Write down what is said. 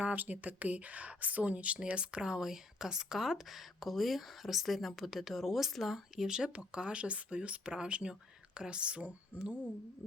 Справжній такий сонячний яскравий каскад, коли рослина буде доросла і вже покаже свою справжню красу. Ну,